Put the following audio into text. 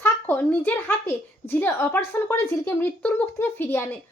সাক্ষ্য নিজের হাতে ঝিলের অপারেশন করে ঝিলকে মৃত্যুর মুখ থেকে ফিরিয়ে আনে।